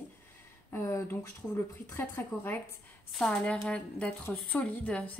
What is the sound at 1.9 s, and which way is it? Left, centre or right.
Speech, left.